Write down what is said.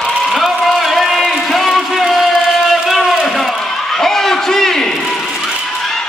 Number 8, Jose DeRosa, OG.